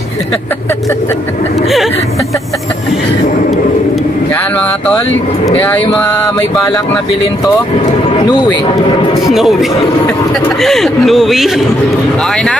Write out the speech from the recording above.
Yan mga tol, kaya yung mga may balak na bilhin to, Nui. No way. No way. Okay na?